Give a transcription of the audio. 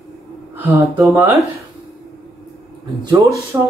হ্যাঁ, তোমার জোড়।